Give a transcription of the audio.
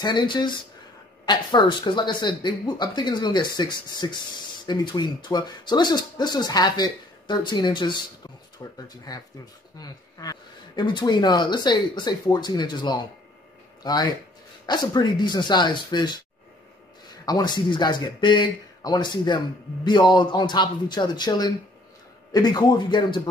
10 inches at first, because like I said, I'm thinking it's gonna get six in between 12. So let's just half it, 13 inches, 13 half, in between. Let's say 14 inches long. All right, that's a pretty decent sized fish. I want to see these guys get big. I want to see them be all on top of each other chilling. It'd be cool if you get them to